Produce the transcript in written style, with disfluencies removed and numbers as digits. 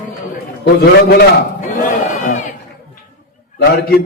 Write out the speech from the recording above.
हो, जोरात बोला. लाडकी.